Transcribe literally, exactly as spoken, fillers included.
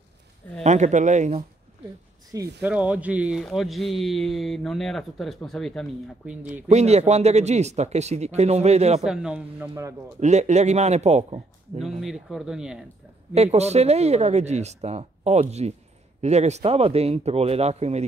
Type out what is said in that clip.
Eh, Anche per lei, no? Eh, sì, però oggi, oggi non era tutta responsabilità mia, quindi, quindi, quindi è quando è regista che, si, che non vede la... Non, non me la godo. Le, le rimane poco. Non mi ricordo niente. Mi ricordo Ecco, se lei era regista, oggi le restava dentro le lacrime di